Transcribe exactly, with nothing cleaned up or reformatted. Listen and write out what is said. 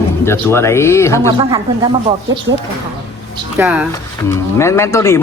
จะตัวไหน บางวันบางหันเพิ่นก็มาบอกเจ็ดเจ็ดค่ะ จ้า อืมแม่นแม่นตัวนี้